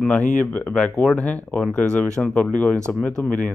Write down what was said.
ना ही ये बैकवर्ड हैं और इनका रिजर्वेशन पब्लिक और इन सब में तो मिल ही नहीं।